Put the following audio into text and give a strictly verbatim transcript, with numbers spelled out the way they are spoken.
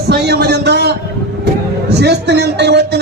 ಸಂಯಮದಿಂದ, ಶಿಸ್ತಿನಿಂದ ಇವತ್ತಿನ.